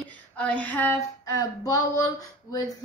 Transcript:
I have a bowl with